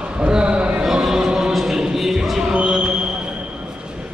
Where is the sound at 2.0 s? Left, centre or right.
Centre.